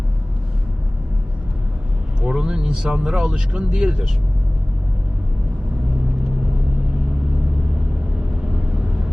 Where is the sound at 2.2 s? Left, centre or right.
Centre.